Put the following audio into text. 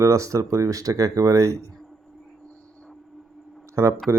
রাস্তার পরিবেশটাকে একেবারেই খারাপ করে।